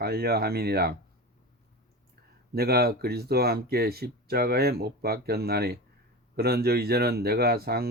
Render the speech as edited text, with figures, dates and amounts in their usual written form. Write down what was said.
살려 함이니라. 내가 그리스도와 함께 십자가에 못 박혔나니 그런즉 이제는 내가 산.